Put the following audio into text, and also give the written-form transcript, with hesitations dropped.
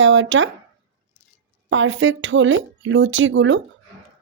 দেওয়াটা পারফেক্ট হলে লুচিগুলো।